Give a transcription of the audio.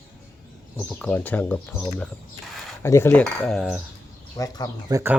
อุปกรณ์ช่างก็พร้อมแล้วครับ อันนี้เขาเรียก Vacuum ครับ Vacuum.